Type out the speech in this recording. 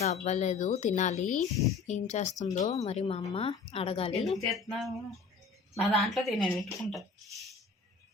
అవ్వలేదు, తినాలి. ఏం చేస్తుందో మరి మా అమ్మ అడగాలి. ఎందుకు చేస్తున్నావు? నా దాంట్లో నేను పెట్టుకుంటా.